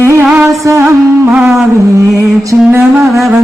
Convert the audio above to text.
ஆச அம்மாவே சின்னமவ.